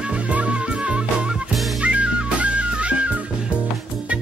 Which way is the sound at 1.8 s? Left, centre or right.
Right.